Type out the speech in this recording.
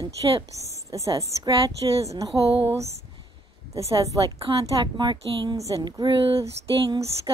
And chips. This has scratches and holes. This has like contact markings and grooves, dings,